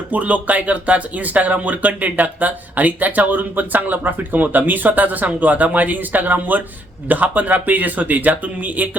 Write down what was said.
भरपूर लोक काय करतात, इंस्टाग्रामवर कंटेंट टाकतात आणि त्याच्यावरून पण चांगला प्रॉफिट कमवतात. मी स्वतःच सांगतो, आता माझ्या इंस्टाग्रामवर 10-15 पेजेस होते, ज्यातून मी 1